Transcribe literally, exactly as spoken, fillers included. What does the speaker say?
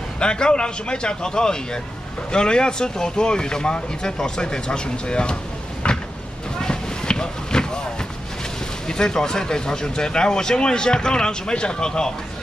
来，敢有人想欲食土魠鱼的？有人要吃土魠鱼的吗？伊这大细块差伤济啊！伊这大细块差伤济。来，我先问一下，敢有人想欲食土魠？